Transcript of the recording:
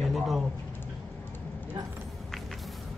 Nito.